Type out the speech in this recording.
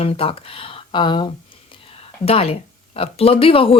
Так. Далі, плоди вагою.